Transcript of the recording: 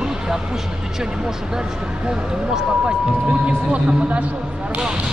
Руки опущены, ты что, не можешь ударить, что ли, в голову, ты не можешь попасть. Руки плотно подошел, взорвал.